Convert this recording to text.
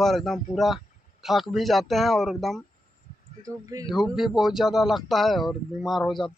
एकदम पूरा थक भी जाते हैं और एकदम धूप भी बहुत ज़्यादा लगता है और बीमार हो जाते।